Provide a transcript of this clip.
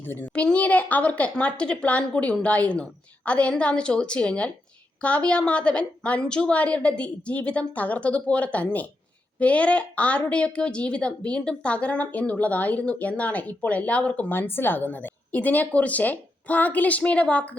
പിന്നീട് അവർക്ക് മറ്റൊരു പ്ലാൻ കൂടി ഉണ്ടായിരുന്നു. അതെന്താണെന്ന് ചോദിച്ചു കഴിഞ്ഞാൽ, കാവ്യ മാധവൻ മഞ്ജു വാര്യരുടെ ജീവിതം തകർത്തതുപോലെ തന്നെ വേറെ ആരുടെയൊക്കെയോ ജീവിതം വീണ്ടും തകരണം എന്നുള്ളതായിരുന്നു എന്നാണ് ഇപ്പോൾ എല്ലാവർക്കും മനസ്സിലാകുന്നത്. ഇതിനെക്കുറിച്ച് ഭാഗ്യലക്ഷ്മിയുടെ വാക്കുകൾ.